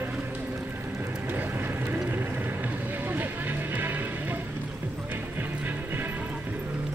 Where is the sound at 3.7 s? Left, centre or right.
Right.